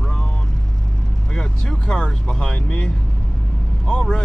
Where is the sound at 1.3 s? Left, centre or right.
Centre.